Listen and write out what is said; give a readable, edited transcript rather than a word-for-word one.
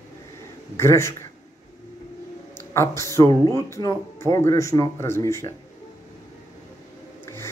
Greška. Apsolutno pogrešno razmišljanje.